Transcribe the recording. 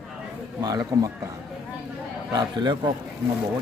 มาแล้วก็มากราบ กราบเสร็จแล้วก็มาบอกว่า